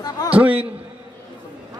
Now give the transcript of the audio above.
Throw in.